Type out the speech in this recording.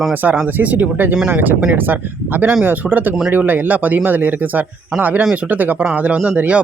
Sir அந்த CCTV ஃபுட்டேஜுமே நாங்கள் check பண்ணிவிட்டோம் சார். அபிராமியை சுடுறதுக்கு முன்னாடி உள்ள எல்லா பதிவுமே அதில் இருக்குது சார். ஆனால் அபிராமியை சுட்டதுக்கு அப்புறம் அதில் வந்து அந்த ரியாவை.